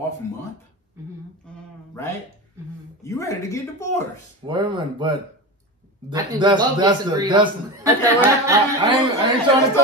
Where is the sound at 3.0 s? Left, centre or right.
Centre.